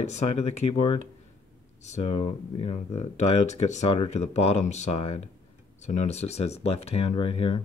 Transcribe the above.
Side of the keyboard. So, you know, the diodes get soldered to the bottom side. So notice it says left hand right here.